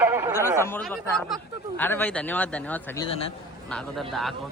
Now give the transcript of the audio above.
मित्रांनो, समोरच बघता. अरे भाई, धन्यवाद धन्यवाद सगळेजण. अगोदर दाखव.